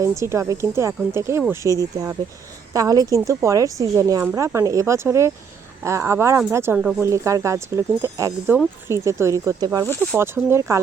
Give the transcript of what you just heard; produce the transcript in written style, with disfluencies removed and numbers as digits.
ইঞ্চি টবে কিন্তু এখন থেকেই বসিয়ে দিতে হবে, তাহলে কিন্তু পরের সিজনে আমরা মানে এবছরে আবার আমরা চন্দ্রমল্লিকার গাছগুলো কিন্তু একদম ফ্রিতে তৈরি করতে পারবো। তো পছন্দের কালার।